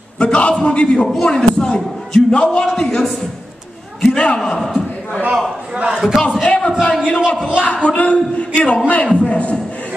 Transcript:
But God's going to give you a warning to say, you know what it is, get out of it. Because everything, you know what the light will do? It'll manifest it.